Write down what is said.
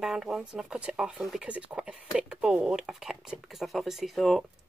Bound ones, and I've cut it off, and because it's quite a thick board, I've kept it because I've obviously thought